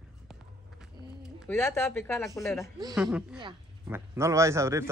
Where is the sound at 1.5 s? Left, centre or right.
Centre.